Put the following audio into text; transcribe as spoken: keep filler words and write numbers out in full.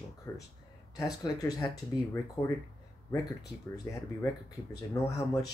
Curse. Tax collectors had to be recorded record keepers. They had to be record keepers and know how much.